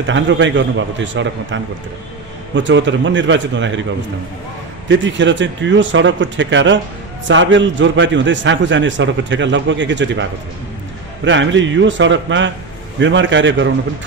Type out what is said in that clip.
धान रोपाइँ गर्नुभएको थियो सडकमा थानकोटतिर। म 74 म निर्वाचित हुँदाखेरिको अवस्थामा त्यतिखेर चाहिँ त्यो सडकको ठेक्का र चाबेल जोरपाटी हुँदै साँखु जाने सडकको ठेक्का लगभग एकैचोटि भएको थियो र हामीले यो सडकमा निर्माण कार्य गराउनु पनि।